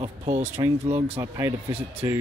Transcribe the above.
Of Paul's Train Vlogs, I paid a visit to